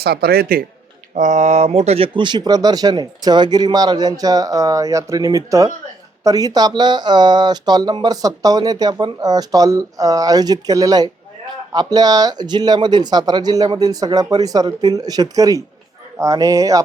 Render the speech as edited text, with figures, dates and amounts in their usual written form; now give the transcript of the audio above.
सातारा येथे मोठं जे कृषी प्रदर्शन आहे सेवागिरी महाराज यांच्या यात्रेनिमित्त, तर इथं आपला स्टॉल नंबर 57 येथे आपण स्टॉल आयोजित केलेला आहे. आपल्या जिल्ह्यामधील, सातारा जिल्ह्यामधील सगळ्या परिसरातील शेतकरी आणि.